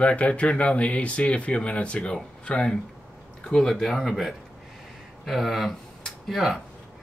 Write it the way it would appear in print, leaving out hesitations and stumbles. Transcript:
Fact, I turned on the AC a few minutes ago, try and cool it down a bit. Yeah.